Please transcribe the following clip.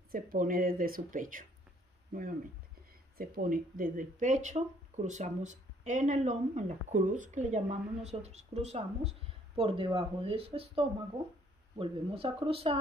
Se pone desde su pecho, nuevamente. Se pone desde el pecho, cruzamos en el lomo, en la cruz que le llamamos nosotros, cruzamos por debajo de su estómago, volvemos a cruzar.